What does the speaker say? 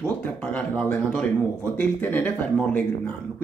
Tu oltre a pagare l'allenatore nuovo devi tenere fermo Allegri un anno.